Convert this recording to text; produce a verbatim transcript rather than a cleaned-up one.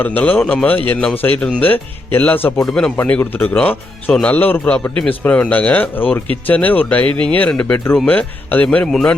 இருந்தாலும் நம்ம எ- நம்ம சைடு இருந்து எல்லா சப்போர்ட்டுமே நம்ம பண்ணி கொடுத்துட்ருக்குறோம். ஸோ நல்ல ஒரு ப்ராப்பர்ட்டி, மிஸ் பண்ண வேண்டாங்க. ஒரு கிச்சனு, ஒரு டைனிங்கு, ரெண்டு பெட்ரூமு, அதே மாதிரி முன்னாடி.